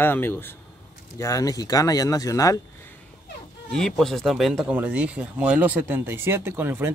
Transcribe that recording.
Amigos, ya es mexicana, ya es nacional. Y pues está en venta, como les dije. Modelo 77 con el frente.